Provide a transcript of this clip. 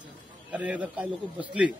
कारण एकदा काय लोक बसले.